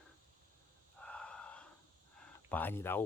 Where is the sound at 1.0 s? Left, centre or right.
Centre.